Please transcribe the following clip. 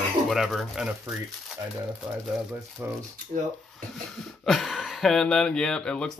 Whatever an Efreet identifies as, I suppose. Yep. And then, yep, it looks